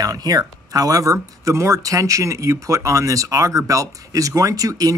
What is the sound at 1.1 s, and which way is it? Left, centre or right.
Speech, right.